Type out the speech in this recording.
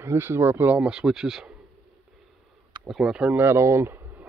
This is where I put all my switches. Like when I turn that on,